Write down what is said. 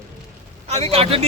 আমি কার্টুন।